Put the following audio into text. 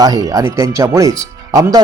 आहे आणि त्यांच्यामुळेच आमदार.